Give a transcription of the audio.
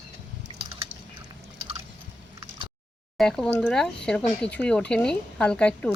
দেখো বন্ধুরা, সেরকম কিছুই ওঠেনি, হালকা একটু।